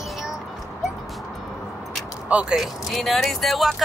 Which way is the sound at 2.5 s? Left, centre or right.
Centre.